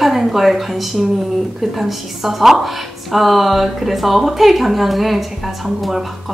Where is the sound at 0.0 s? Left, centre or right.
Centre.